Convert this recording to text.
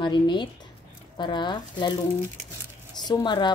Marinate para lalong sumarap.